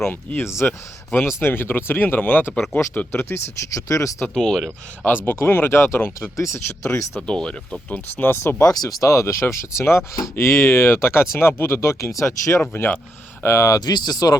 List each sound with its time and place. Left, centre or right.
0.0 s speech: left
0.4 s speech: left
3.8 s speech: left
4.2 s speech: centre
5.0 s speech: left
7.2 s speech: centre
7.9 s speech: left
8.3 s speech: left
8.6 s speech: left
12.7 s speech: left
13.4 s speech: left
13.7 s speech: left